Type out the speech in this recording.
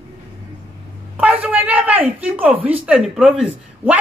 Because whenever I think of Eastern Province, what